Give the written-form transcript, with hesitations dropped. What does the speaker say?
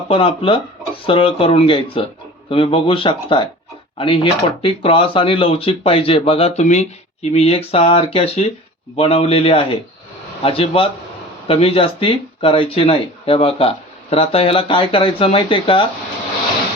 पण आपलं सरळ करून घ्यायचं. तुम्ही बघू शकताय. आणि हे पट्टी क्रॉस आणि लवचिक पाहिजे. बघा तुम्ही, ही मी एक सारखी अशी बनवलेली आहे, अजिबात कमी जास्ती करायची नाही. हे बघा, तर आता ह्याला काय करायचं माहिती आहे का?